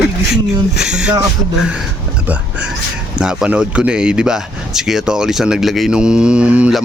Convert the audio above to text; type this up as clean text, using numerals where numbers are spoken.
Gising yun. Nagkakape doon. Aba, napanood ko na eh, di ba? Si Kuya Toklis ang naglagay nung